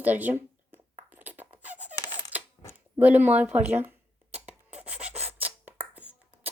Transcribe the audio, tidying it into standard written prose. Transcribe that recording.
Göstereceğim. Böyle mavi parça.